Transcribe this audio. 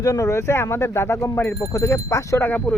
জন্য রয়েছে আমাদের দাদা কোম্পানির পক্ষ থেকে 500 টাকা পুরস্কার।